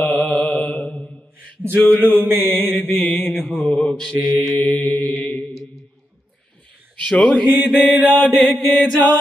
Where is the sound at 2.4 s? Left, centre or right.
Centre.